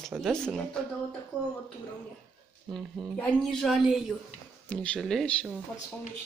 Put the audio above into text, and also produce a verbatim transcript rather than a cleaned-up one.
Да, сынок? И где-то до вот такого вот уровня. Угу. Я не жалею. Не жалеешь его? Подсолнечник.